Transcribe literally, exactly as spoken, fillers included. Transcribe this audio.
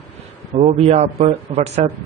वो भी आप व्हाट्सएप।